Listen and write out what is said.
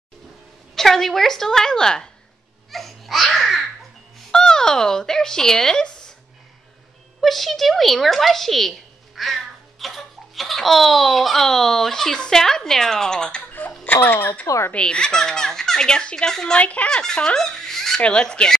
Charlie, where's Delilah? Oh, there she is. What's she doing? Where was she? Oh, she's sad now. Oh, poor baby girl. I guess she doesn't like hats, huh? Here, let's get